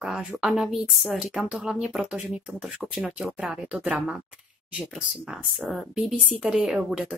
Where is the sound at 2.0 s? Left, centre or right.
Right.